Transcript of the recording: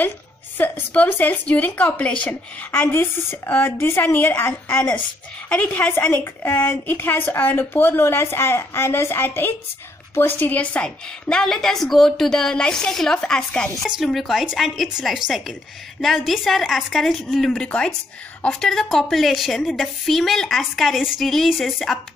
Sperm cells during copulation, and these are near anus, and it has a pore known as anus at its posterior side. Now let us go to the life cycle of Ascaris lumbricoides and its life cycle. Now these are Ascaris lumbricoides. After the copulation, the female Ascaris releases up